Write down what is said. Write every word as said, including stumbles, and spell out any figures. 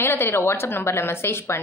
மேலே தெரிகிற வாட்ஸ்அப் நம்பரில் மெசேஜ் பண்ணி.